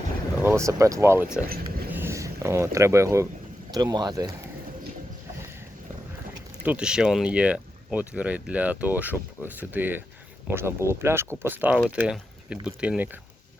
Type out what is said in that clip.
Велосипед валиться. О, треба його тримати. Тут ще он є отвіри для того, щоб сюди можна було пляшку поставити під бутильник.